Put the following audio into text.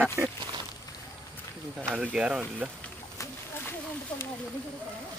അത് കയറാനില്ല.